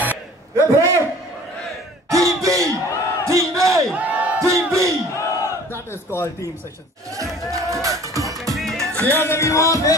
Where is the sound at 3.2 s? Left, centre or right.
Right.